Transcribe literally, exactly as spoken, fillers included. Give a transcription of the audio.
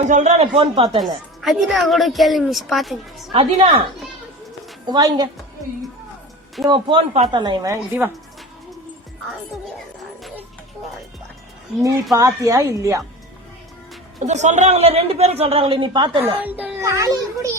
சொல்றானே போன் பார்த்தேன்னு. அதினா கூட கேளு மிஸ், பார்த்தேன். அதினா வாங்க. இவன் போன் பார்த்தானா இவன்? இப்படி வா. நீ பாத்தியா இல்லையா? இத சொல்றாங்களே, ரெண்டு பேரும் சொல்றாங்களே, நீ பார்த்தன?